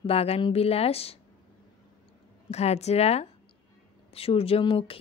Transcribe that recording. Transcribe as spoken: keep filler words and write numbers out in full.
বাগানবিলাস, ঘাজরা, সূর্যমুখী।